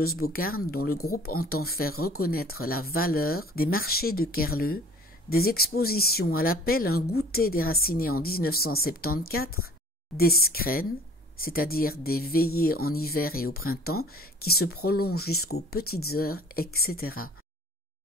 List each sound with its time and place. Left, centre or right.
0.2 s speech: left